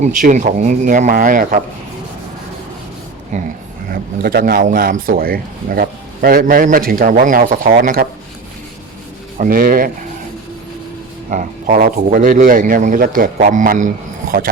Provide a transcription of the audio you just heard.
ชุ่มชื่นของเนื้อไม้นะครับ นะครับมันก็จะเงางามสวยนะครับ ไม่ถึงกับว่าเงาสะท้อนนะครับ อันนี้ พอเราถูไปเรื่อยๆอย่างเงี้ยมันก็จะเกิดความมันขอใช้